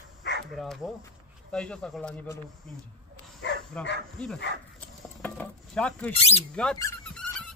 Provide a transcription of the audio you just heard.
Bravo. Stai jos acolo la nivelul mingii. Bravo. Liber. Și a câștigat.